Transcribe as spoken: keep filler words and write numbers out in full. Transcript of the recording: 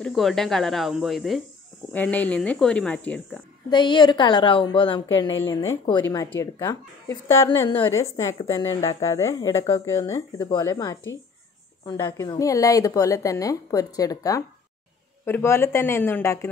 ഒരു ഗോൾഡൻ കളറാവുമ്പോൾ ഇത് എണ്ണയിൽ നിന്ന് കോരി മാറ്റിയെടുക്കാം. ഇത് ഈ ഒരു കളറാവുമ്പോൾ നമുക്ക് എണ്ണയിൽ നിന്ന് കോരി മാറ്റിയെടുക്കാം. ഇഫ്താറിന് എന്നും ഒരു സ്നാക്ക് തന്നെ ഉണ്ടാക്കാതെ ഇടയ്ക്കൊക്കെ ഒന്ന് ഇതുപോലെ മാറ്റി ഉണ്ടാക്കി നോക്കി. ഇനി എല്ലാം ഇതുപോലെ തന്നെ പൊരിച്ചെടുക്കാം. ഒരുപോലെ തന്നെ എന്നും ഉണ്ടാക്കി.